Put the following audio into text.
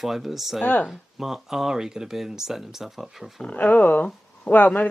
Fibres, so Oh. Ari could have been setting himself up for a fall there. Oh. Well, maybe.